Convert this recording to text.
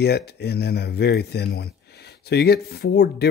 And then a very thin one. So you get four different.